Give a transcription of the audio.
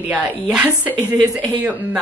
Yes, it is a